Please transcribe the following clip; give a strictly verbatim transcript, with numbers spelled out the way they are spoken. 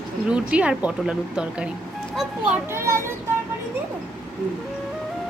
রুটি আর পটল আলুর তরকারি। পটল আলুর তরকারি দেবো।